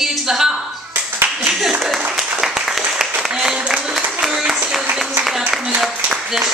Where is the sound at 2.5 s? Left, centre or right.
Centre.